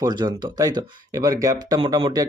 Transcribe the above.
পর্যন্ত, তাই তো? এবার গ্যাপটা মোটামুটি।